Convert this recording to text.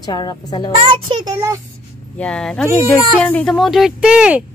Kutsara pa sa loob. Yan. Okay, dirty. Nandito mo, dirty.